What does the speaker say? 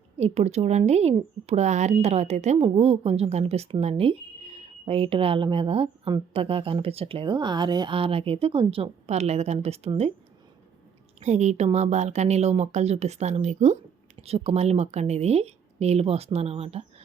ఇప్పుడు చూడండి, ఇప్పుడు ఆరిన తర్వాత అయితే ముగ్గు కొంచెం కనిపిస్తుందండి. వైట్ రాళ్ళ మీద అంతగా కనిపించట్లేదు. ఆరాకైతే కొంచెం పర్లేదు కనిపిస్తుంది. ఇటు మా బాల్కనీలో మొక్కలు చూపిస్తాను మీకు. చుక్కమల్లి మొక్క అండి ఇది. నీళ్ళు పోస్తున్నాను అనమాట.